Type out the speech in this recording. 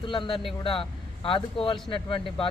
రైతులందరినీ కూడా ఆదుకోవాల్సినటువంటి.